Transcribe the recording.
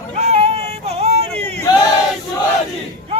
Jai Bhavani! Jai Shivaji!